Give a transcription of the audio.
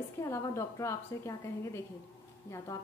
इसके अलावा डॉक्टर आपसे क्या कहेंगे, देखिए या तो आप